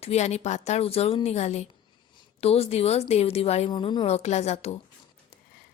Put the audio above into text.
पृथ्वी आणि पाताळ उजळून निघाले. तोच दिवस देवदिवाळी म्हणून ओळखला जातो.